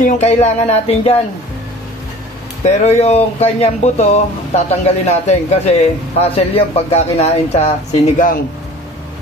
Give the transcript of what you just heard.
Yung kailangan natin dyan. Pero yung kanyang buto, tatanggalin natin kasi hassle yun pagka kinain sa sinigang.